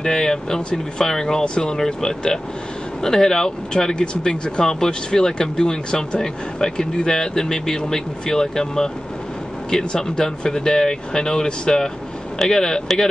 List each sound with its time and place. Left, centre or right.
0.0 s speech: centre
1.8 s speech: centre